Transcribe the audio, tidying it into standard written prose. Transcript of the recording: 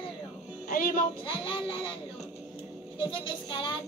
Allez, monte. La la la la la. Je faisais de l'escalade.